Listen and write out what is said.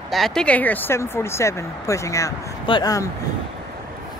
I think I hear a 747 pushing out, but.